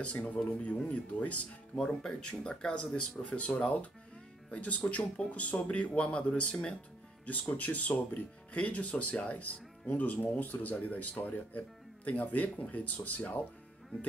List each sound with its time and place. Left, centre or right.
0.0 s speech: left
1.8 s speech: left
7.2 s speech: left